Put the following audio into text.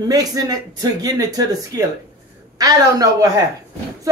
Mixing it to getting it to the skillet. I don't know what happened.